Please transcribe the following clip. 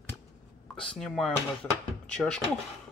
Снимаем эту чашку.